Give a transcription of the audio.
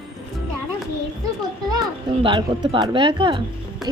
দাঁড়া, বের তো করতে দাও। তুমি বার করতে পারবে একা?